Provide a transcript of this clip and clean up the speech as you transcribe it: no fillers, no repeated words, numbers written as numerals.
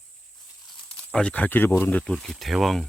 아직 갈 길이 멀은데 또 이렇게 대왕.